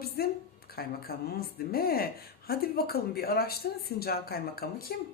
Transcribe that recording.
Bizim kaymakamımız, değil mi? Hadi bir bakalım, bir araştırın, Sincan kaymakamı kim?